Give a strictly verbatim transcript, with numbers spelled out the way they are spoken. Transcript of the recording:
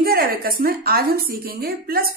Finger abacus में आज हम सीखेंगे प्लस।